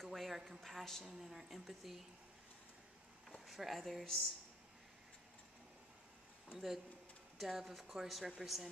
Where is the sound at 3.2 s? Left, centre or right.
Centre.